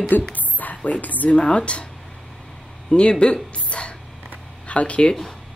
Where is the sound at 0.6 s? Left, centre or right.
Left.